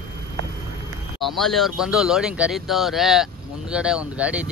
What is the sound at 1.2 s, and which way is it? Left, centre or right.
Speech, centre.